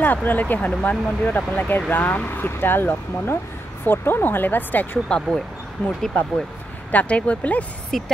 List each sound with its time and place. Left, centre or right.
0.0 s speech: left
5.0 s speech: centre
7.9 s speech: centre